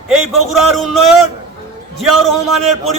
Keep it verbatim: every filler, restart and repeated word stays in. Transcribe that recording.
এই বগুড়ার উন্নয়ন জিয়াউর রহমানের।